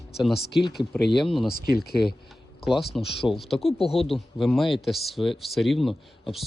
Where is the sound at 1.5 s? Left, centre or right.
Left.